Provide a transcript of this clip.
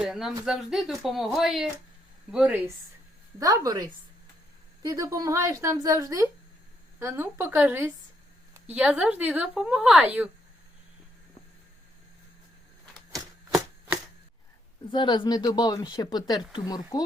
Нам завжди допомагає Борис. Да, Борис? Ти допомагаєш нам завжди? А ну, покажись. Я завжди допомагаю. Зараз ми додамо ще потерту морковку.